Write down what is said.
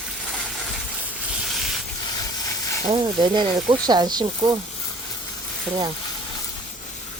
내년에는 꽃이 안 심고 그냥.